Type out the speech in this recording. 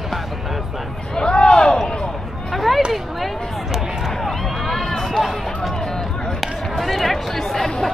Bible class last night. Arriving Wednesday. But it actually said.